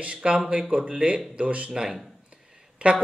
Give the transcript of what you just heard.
নিষ্কাম হয়ে করলে দোষ নাই। ঠাকুর।